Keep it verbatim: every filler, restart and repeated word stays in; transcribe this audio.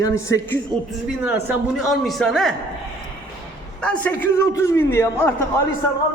Yani sekiz yüz otuz bin lira sen bunu almışsan he? Ben sekiz yüz otuz bin diyeyim artık alırsan al.